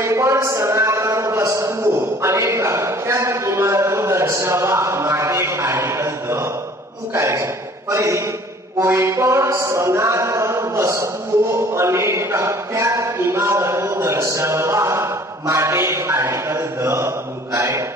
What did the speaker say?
પણ સનાતન વસ્તુઓ અને પ્રખ્યાત ઇમારતો દર્શાવવા માટે આર્ટિકલ the મુકાય છે. ફરીથી, કોઈ પણ સનાતન વસ્તુઓ અને પ્રખ્યાત ઇમારતો દર્શાવવા માટે આર્ટિકલ the મુકાય.